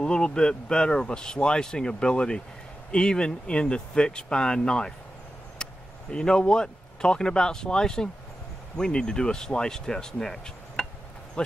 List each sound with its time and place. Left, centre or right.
0.0 s speech: centre